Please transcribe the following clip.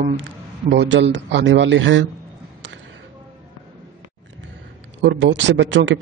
बहुत जल्द आने वाले हैं। और बहुत से बच्चों के।